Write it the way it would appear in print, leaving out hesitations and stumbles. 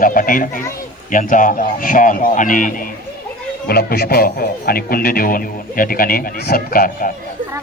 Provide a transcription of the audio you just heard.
पाटील यांचा शॉल आणि गुलाबपुष्प आणि कुंडी देऊन या ठिकाणी सत्कार.